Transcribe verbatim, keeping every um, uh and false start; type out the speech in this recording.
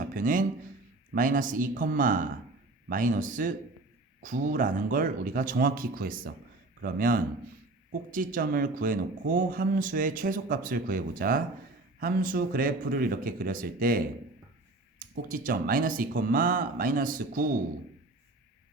좌표는 마이너스 이, 마이너스 구라는 걸 우리가 정확히 구했어. 그러면 꼭지점을 구해놓고 함수의 최소값을 구해보자. 함수 그래프를 이렇게 그렸을 때 꼭지점 마이너스 이, 마이너스 구.